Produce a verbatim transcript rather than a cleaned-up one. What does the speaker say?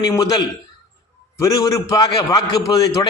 முதல் விறுவிறுப்பாக வாக்குப்பதிவு.